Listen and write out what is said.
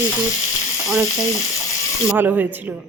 কিন্তু অনেকটাই ভালো হয়েছিল।